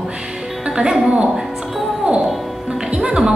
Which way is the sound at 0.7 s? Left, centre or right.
Centre.